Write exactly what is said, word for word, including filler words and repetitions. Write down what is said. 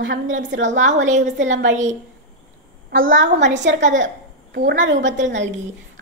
മുഹമ്മദ് നബി സല്ലല്ലാഹു അലൈഹി വസല്ലം വഴി അള്ളാഹു മനുഷ്യർക്കത് പൂർണ്ണ രൂപത്തിൽ നൽകി.